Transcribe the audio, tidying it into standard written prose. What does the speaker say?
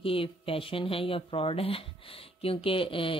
कि फ़ैशन है या फ्रॉड है, क्योंकि।